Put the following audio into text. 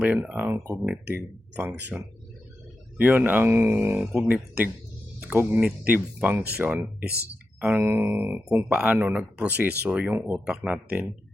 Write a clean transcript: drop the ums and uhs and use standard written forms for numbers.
Yun ang cognitive function? Yun ang cognitive function is ang kung paano nagproseso yung utak natin.